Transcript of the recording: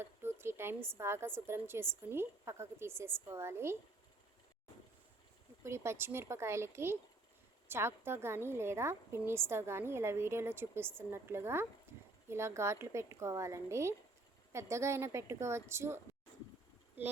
2-3 times బాగా శుభ్రం చేసుకుని పక్కకు తీసేసుకోవాలి. ఇప్పుడు ఈ పచ్చిమిరపకాయలకి చాక్తో కానీ లేదా పిన్నీస్తో కానీ ఇలా వీడియోలో చూపిస్తున్నట్లుగా ఇలా ఘాట్లు పెట్టుకోవాలండి. పెద్దగా అయినా పెట్టుకోవచ్చు.